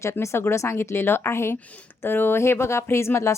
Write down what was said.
त्याच्यात मी सगळं सांगितलेलं आहे. तर हे बघा, फ्रीजमधला.